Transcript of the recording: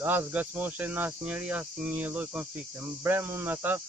As ngacmoshin asnjeri, as një lloj konflikti. Mbrëm unë me ta.